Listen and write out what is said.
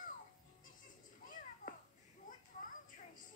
This is terrible. What's wrong, Tracy?